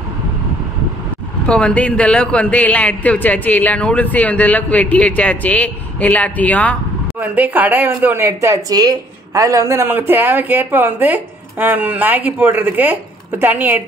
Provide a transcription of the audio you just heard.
இப்போ வந்து இந்த அளவுக்கு வந்து எல்லாம் எடுத்து வச்சாச்சு. எல்லா நூடுல்ஸையும் வந்து அளவுக்கு வெட்டி வச்சாச்சு எல்லாத்தையும். வந்து கடாய் வந்து ஒன்று எடுத்தாச்சு. அதில் வந்து நமக்கு தேவைக்கேற்ப வந்து மேகி போடுறதுக்கு இப்போ தண்ணி எடுத்து.